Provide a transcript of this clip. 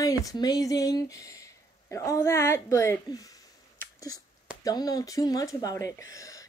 It's amazing and all that, but just don't know too much about it.